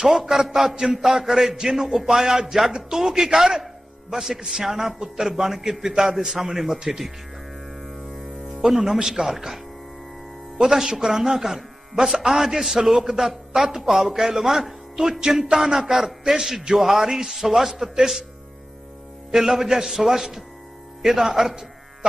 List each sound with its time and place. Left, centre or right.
0.1 s speech: centre
4.9 s a man's voice: right
5.2 s speech: centre
5.9 s a man's voice: right
6.7 s a man's voice: right
7.8 s music: centre
8.4 s music: centre
9.0 s speech: centre
10.6 s speech: centre
19.3 s speech: centre